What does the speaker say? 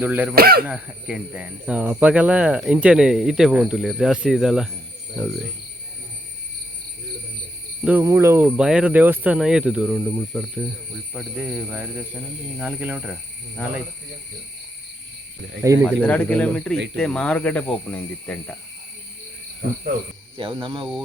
ಉಳ್ಳೇರು ಮಾಡ್ತಿನ ಕೇಳ್ತೇನೆ. ಅಪ್ಪಗೆಲ್ಲ ಇಂಚೆನೆ ಇತ್ತೆ ಪೋಂತುಲ್ಲೇರು ಜಾಸ್ತಿ ಇದೆಲ್ಲ ಅವೇ. ಇದು ಮೂಲವು ಬಾಯರ ದೇವಸ್ಥಾನ ಏತು ದೂರ ಉಂಡು ಮುಲ್ಪರ್ದು? ಉಲ್ಪಡ್ದು ಬಾಯರ ದೇವಸ್ಥಾನ 4 ಕಿಲೋಮೀಟರ್, 4 5 ಕಿಲೋಮೀಟರ್. 2 ಕಿಲೋಮೀಟರ್ ಇತ್ತೆ ಮಾರ್ಗಡೆ ಪೋಪುನ ಇತ್ತೆಂಟ. ಅವು ನಮ್ಮ.